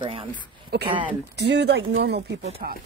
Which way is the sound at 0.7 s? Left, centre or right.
Right.